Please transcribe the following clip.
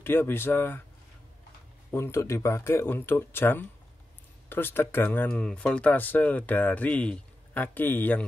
Dia bisa untuk dipakai untuk jam. Terus tegangan voltase dari aki yang